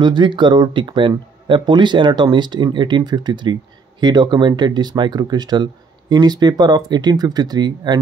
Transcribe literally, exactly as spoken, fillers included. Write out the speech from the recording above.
Ludwig Karol Tickman, a Polish anatomist in eighteen fifty-three. He documented this microcrystal in his paper of eighteen fifty-three and.